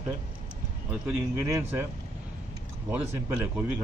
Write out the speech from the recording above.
है और इसका जो इंग्रेडिएंट्स है बहुत ही सिंपल है, कोई भी।